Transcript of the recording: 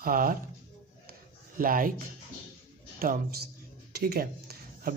are like terms, ठीक है। अब।